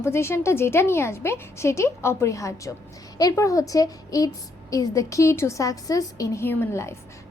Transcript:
কম্পোজিশনটা যেটা নিয়ে আসবে সেটি অপরিহার্য। এরপর হচ্ছে it's is the key to success in human life.